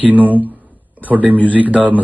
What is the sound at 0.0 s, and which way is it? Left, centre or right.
Speech, right.